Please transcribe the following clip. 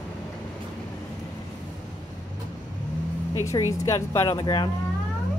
Make sure he's got his butt on the ground.